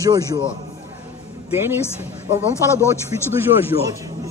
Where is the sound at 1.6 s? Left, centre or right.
Centre.